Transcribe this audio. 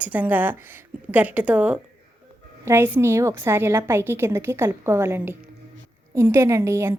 ఖచ్చితంగా గరిటెతో రైస్ని ఒకసారి ఇలా పైకి కిందకి కలుపుకోవాలండి. ఇంతేనండి.